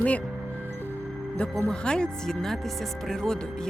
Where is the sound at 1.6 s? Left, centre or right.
Centre.